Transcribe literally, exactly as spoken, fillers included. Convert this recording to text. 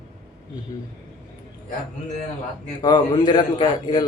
ಹ್ಞೂ ಹ್ಞೂ ಯಾರು ಮುಂದೆ? ಹಾಂ, ಮುಂದಿರತ್ನ ಇಲ್ಲ.